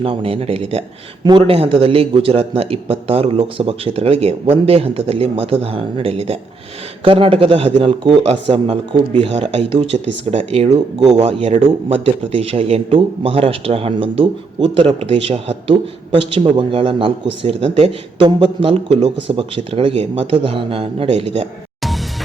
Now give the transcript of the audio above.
ಚುನಾವಣೆ ನಡೆಯಲಿದೆ. ಮೂರನೇ ಹಂತದಲ್ಲಿ ಗುಜರಾತ್ನ 26 ಲೋಕಸಭಾ ಕ್ಷೇತ್ರಗಳಿಗೆ ಒಂದೇ ಹಂತದಲ್ಲಿ ಮತದಾನ ನಡೆಯಲಿದೆ. ಕರ್ನಾಟಕದ 14, ಅಸ್ಸಾಂ 4, ಬಿಹಾರ 5, ಛತ್ತೀಸ್ಗಢ 7, ಗೋವಾ 2, ಮಧ್ಯಪ್ರದೇಶ 8, ಮಹಾರಾಷ್ಟ್ರ 11, ಉತ್ತರ ಪ್ರದೇಶ 10, ಪಶ್ಚಿಮ ಬಂಗಾಳ 4 ಸೇರಿದಂತೆ 94 ಲೋಕಸಭಾ ಕ್ಷೇತ್ರಗಳಿಗೆ ಮತದಾನ ನಡೆಯಲಿದೆ.